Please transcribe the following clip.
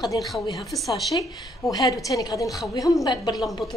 غادي نخويها في ال sachet، وهادو تاني غادي نخويهم من بعد باللمبوط.